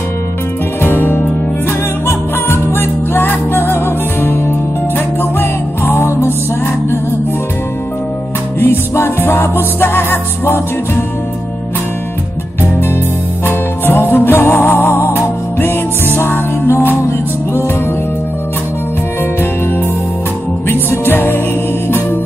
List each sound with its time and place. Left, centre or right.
0.8 s music: left
8.5 s music: left
13.5 s music: left
20.6 s music: left